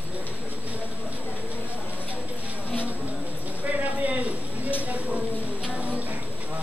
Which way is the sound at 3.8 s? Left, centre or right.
Right.